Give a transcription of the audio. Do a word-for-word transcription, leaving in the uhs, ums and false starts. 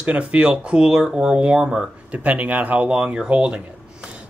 Gonna feel cooler or warmer depending on how long you're holding it.